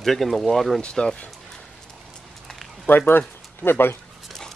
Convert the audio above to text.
Digging the water and stuff. Right, Burn? Come here, buddy.